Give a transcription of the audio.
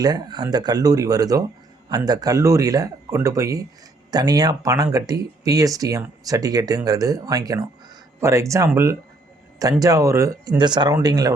அந்த கல்லூரி வருதோ அந்த கல்லூரியில் கொண்டு போய் தனியாக பணம் கட்டி பிஎஸ்டிஎம் சர்டிஃபிகேட்டுங்கிறது வாங்கிக்கணும். ஃபார் எக்ஸாம்பிள், தஞ்சாவூர் இந்த சரௌண்டிங்கில்.